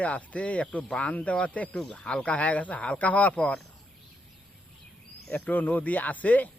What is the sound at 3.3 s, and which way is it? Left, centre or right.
Speech, left.